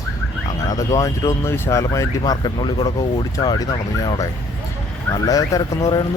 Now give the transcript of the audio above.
അങ്ങനെ അതൊക്കെ വാങ്ങിച്ചിട്ട് ഒന്ന് വിശാലമായിട്ട് മാർക്കറ്റിനുള്ളിൽ കൂടെ ഒക്കെ ഓടി ചാടി നടന്നു ഞാൻ അവിടെ. നല്ല തിരക്കെന്ന് പറയുന്നത്.